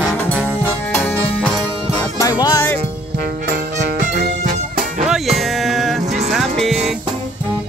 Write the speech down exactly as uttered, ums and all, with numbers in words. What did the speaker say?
That's my wife. Oh yeah, she's happy.